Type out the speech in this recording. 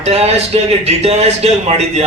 Attached ಆಗಿ, detached ಆಗಿ ಮಾಡಿದ್ಯಾ.